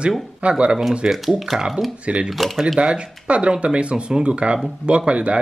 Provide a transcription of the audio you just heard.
Agora vamos ver o cabo, se ele é de boa qualidade. Padrão também Samsung, o cabo, boa qualidade.